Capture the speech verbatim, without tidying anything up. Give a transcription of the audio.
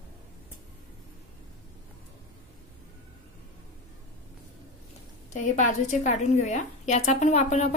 तर हे बाजूचे काढून घेऊया. याचा पण वापर आपण.